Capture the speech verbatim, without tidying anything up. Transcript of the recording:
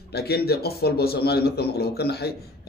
Laakiin dee qof walba oo Soomaaliya markuu maqlo uu ka naxay.